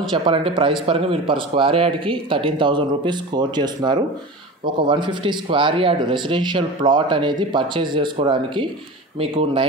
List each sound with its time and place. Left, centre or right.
0.1 s speech: right